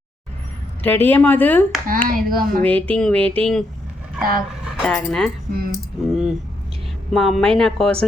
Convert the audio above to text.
రెడీయా మధు? ఇదిగో అమ్మా. Waiting waiting. తాగు. తాగనా? మా అమ్మాయి నా కోసం.